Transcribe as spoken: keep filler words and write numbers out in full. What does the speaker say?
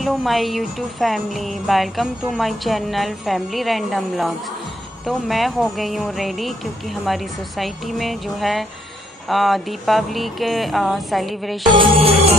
Hello my YouTube family, welcome to my channel family random vlogs. तो मैं हो गई हूँ रेडी क्योंकि हमारी सोसाइटी में जो है दीपावली के सेलिब्रेशन।